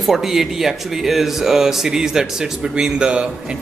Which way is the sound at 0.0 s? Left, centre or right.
Centre.